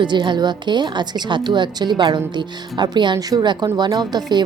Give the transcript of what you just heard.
সুজির হালুয়া খেয়ে আজকে ছাতু অ্যাকচুয়ালি বাড়ন্তি। আর প্রিয়াংশুর এখন one of the